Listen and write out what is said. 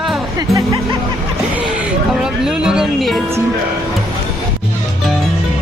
আমরা blue lagoon নিয়েছি।